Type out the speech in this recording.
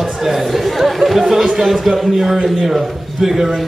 Stand. The Philistines got nearer and nearer, bigger and